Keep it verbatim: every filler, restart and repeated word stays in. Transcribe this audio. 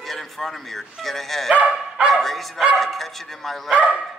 Get in front of me or get ahead. I raise it up, I catch it in my left.